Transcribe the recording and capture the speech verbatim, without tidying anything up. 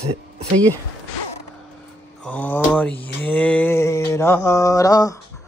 सही है। और ये रा रा।